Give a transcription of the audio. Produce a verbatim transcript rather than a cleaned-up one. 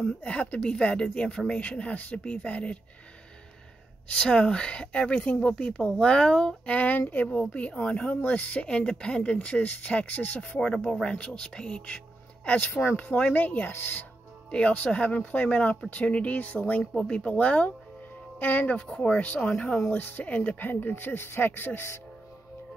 Have to be vetted. The information has to be vetted. So everything will be below, and it will be on Homeless to Independence's Texas Affordable Rentals page. As for employment, yes, they also have employment opportunities. The link will be below, and of course on Homeless to Independence's Texas.